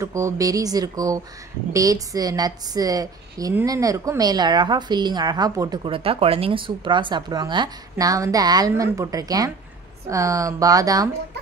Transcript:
இருக்கோ, பெரிஸ் இருக்கோ, dates, nuts என்னென்ன இருக்கோ மேலே அழகாக ஃபில்லிங் அழகாக போட்டு கொடுத்தா குழந்தைங்க சூப்பராக சாப்பிடுவாங்க. நான் வந்து ஆல்மண்ட் போட்டிருக்கேன், பாதாம்.